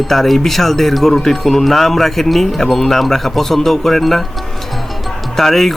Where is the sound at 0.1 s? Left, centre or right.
Centre.